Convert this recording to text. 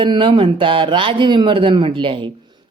न म्हणता राजविमर्दन म्हटले आहे.